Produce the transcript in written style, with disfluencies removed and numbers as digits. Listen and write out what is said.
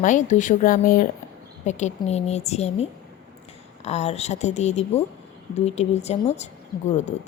200 গ্রামের প্যাকেট নিয়ে নিয়েছি আমি। আর সাথে দিয়ে দিব 2 টেবিল চামচ গুঁড়ো দুধ।